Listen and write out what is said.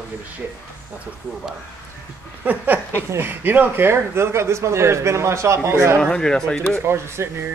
Give a shit. That's what's cool about him. You don't care. Look at this motherfucker's been in my shop all summer. 100. That's how you do it. Cars are sitting here.